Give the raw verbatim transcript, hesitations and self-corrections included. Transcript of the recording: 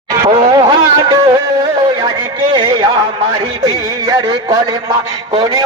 ও hello, আজকে আমার বিয়ের কলেমা কোনে।